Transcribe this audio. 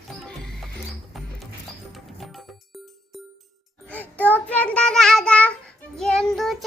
तोपर्यंत दादा झेंडूच्या.